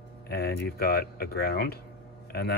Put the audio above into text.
And you've got a ground, and then